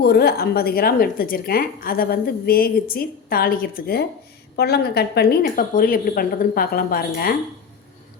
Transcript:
ஒரு 50 கிராம் எடுத்து வச்சுருக்கேன். அதை வந்து வேகிச்சு தாளிக்கிறதுக்கு புடலங்காய் கட் பண்ணி இப்போ பொரியல் எப்படி பண்ணுறதுன்னு பார்க்கலாம் பாருங்கள்.